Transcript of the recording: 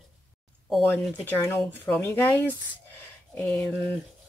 on the journal from you guys.